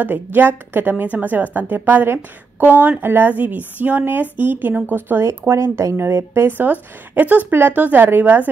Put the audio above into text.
De Jack, que también se me hace bastante padre, con las divisiones y tiene un costo de 49 pesos. Estos platos de arriba se